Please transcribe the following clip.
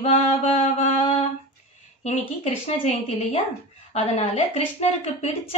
வா வா வா. இன்னைக்கு கிருஷ்ண ஜெயந்தி இல்லையா? அதனால கிருஷ்ணருக்கு பிடிச்ச